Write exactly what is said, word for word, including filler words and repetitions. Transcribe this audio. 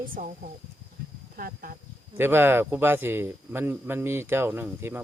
ที่สองของ ผ่าตัด แต่ว่าครูบาสิมันมันมีเจ้าหนึ่งที่มา